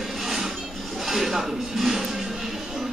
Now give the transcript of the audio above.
Spietatovi, signore.